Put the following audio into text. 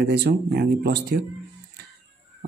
हेर्दैछौँ, यहाँ अघि प्लस थियो।